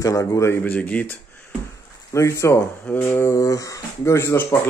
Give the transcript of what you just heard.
Na górę i będzie git. No i co? Biorę się za szpachlę.